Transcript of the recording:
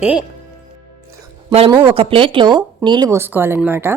మనము ఒక ప్లేట్లో నీళ్లు పోసుకోవాలన్నమాట.